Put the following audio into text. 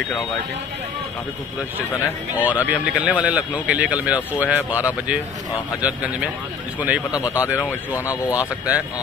दिख रहा होगा I think, काफ़ी खूबसूरत स्टेशन है। और अभी हम निकलने वाले हैं लखनऊ के लिए। कल मेरा शो है 12 बजे हजरतगंज में। जिसको नहीं पता बता दे रहा हूँ, इसको आना वो आ सकता है।